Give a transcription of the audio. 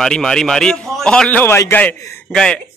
मारी मारी मारी और लो भाई गए गए।